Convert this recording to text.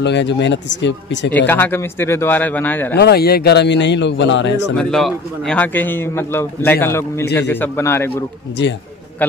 लोग हैं जो मेहनत इसके पीछे ये कहाँ के मिस्त्री द्वारा बनाया जा रहा है? ना, ये ग्रामीण ही लोग बना रहे हैं। मतलब यहाँ के ही, मतलब लाइकन लोग मिल करके सब बना रहे ग्रुप। जी हाँ।